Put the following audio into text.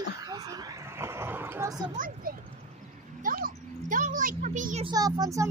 Also, one thing. Don't like repeat yourself on some.